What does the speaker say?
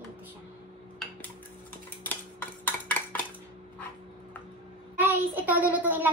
Ito siya. Guys, ito lulutuin lang.